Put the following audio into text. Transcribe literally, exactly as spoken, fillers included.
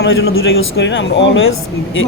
আমরা এই জন্য দুইটা ইউজ করি না, আমরা অলওয়েজ।